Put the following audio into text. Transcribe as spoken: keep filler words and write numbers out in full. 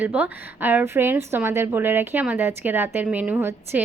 আর friends, তোমাদের বলে রাখি, আমাদের আজকে রাতের মেনু হচ্ছে।